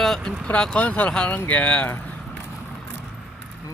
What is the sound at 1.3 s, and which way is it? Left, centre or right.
Speech, left.